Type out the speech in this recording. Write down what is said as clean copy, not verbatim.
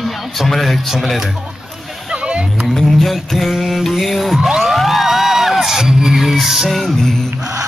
送俾你哋，送俾你哋。明明約定了，前4年。